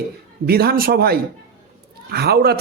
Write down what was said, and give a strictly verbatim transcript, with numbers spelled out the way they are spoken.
বিধানসভায় হাওড়া।